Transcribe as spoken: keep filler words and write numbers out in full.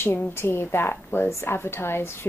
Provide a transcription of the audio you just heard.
Opportunity that was advertised.